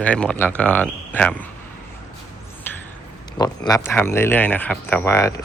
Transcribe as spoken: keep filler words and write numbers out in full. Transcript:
ให้หมดแล้วก็ทำรถรับทำเรื่อยๆนะครับ แต่ว่า